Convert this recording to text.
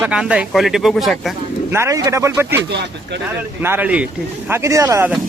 कांदा आहे, क्वालिटी बघू शकता. नारळी का डबल पत्ती? नारळी, ठीक. हा किती झाला दादा?